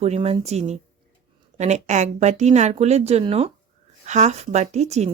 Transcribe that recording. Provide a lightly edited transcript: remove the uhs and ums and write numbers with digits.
পরিমাণ চিনি, মানে এক বাটি নারকোলের জন্য হাফ বাটি চিনি।